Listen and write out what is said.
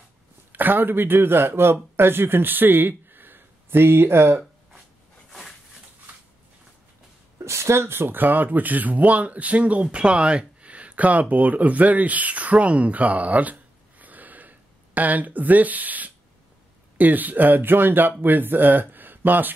How do we do that? Well, as you can see, the stencil card, which is one single ply cardboard, a very strong card, and this is joined up with masking.